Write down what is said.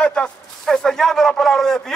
Enseñando la palabra de Dios.